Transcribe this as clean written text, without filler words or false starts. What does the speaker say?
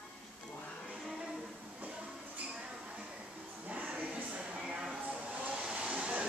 Wow. Yeah, they just like hung out.